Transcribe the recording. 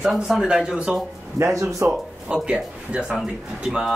3と3で大丈夫そう？大丈夫そう。オッケー。じゃあ3でいきま。